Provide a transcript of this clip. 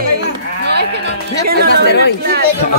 No, es que no.